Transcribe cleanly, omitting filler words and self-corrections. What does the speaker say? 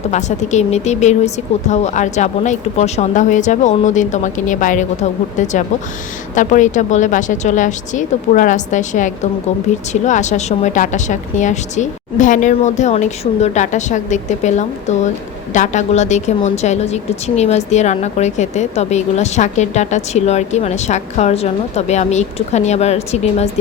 তো বাসা থেকে এমনিতেই বের হয়েছি, কোথাও আর যাব না, একটু পর সন্ধ্যা হয়ে যাবে, অন্যদিন তোমাকে নিয়ে বাইরে কোথাও ঘুরতে যাব। তারপর এটা বলে বাসায় চলে আসছি। তো পুরো রাস্তায় সে একদম গম্ভীর ছিল। আসার সময় ডাঁটা শাক নিয়ে আসছি। ভ্যানের মধ্যে অনেক সুন্দর ডাঁটা শাক দেখতে পেলাম। তো ডাঁটাগুলো দেখে মন চাইলো যে একটু চিংড়ি মাছ দিয়ে রান্না করে খেতে। তবে এগুলো শাকের ডাঁটা ছিল আর কি, মানে শাক খাওয়ার জন্য। তবে আমি একটুখানি আবার চিংড়ি মাছ দিয়ে।